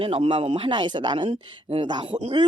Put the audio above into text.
엄마 몸 하나에서 나는 나.